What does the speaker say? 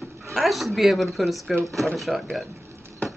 I should be able to put a scope on a shotgun.